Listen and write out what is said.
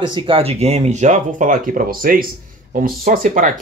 Esse card game, já vou falar aqui para vocês. Vamos só separar aqui.